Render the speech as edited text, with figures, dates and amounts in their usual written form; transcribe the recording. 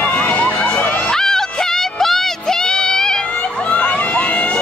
Okay, 14!